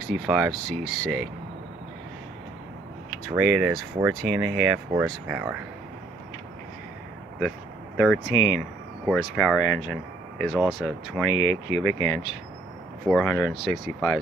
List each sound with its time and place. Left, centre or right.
0.1 s speech: centre
3.3 s speech: centre
8.3 s speech: centre
9.0 s speech: centre
11.3 s speech: centre
13.1 s speech: centre